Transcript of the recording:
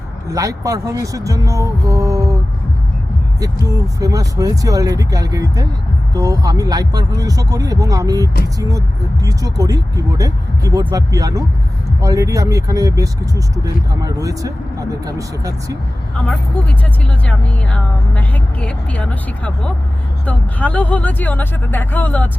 Live পারফরমেন্সের জন্য একটু ফেমাস হয়েছি অলরেডি ক্যালগেরিতে। তো আমি লাইভ পারফরমেন্সও করি এবং আমি টিচও করি কিবোর্ড বা পিয়ানো। অলরেডি আমি এখানে বেশ কিছু স্টুডেন্ট আমার রয়েছে, তাদেরকে আমি শেখাচ্ছি। আমার খুব ইচ্ছা ছিল যে আমি মেহেককে পিয়ানো শিখাবো, তো ভালো হলো যে ওনার সাথে দেখা হলো আজকে।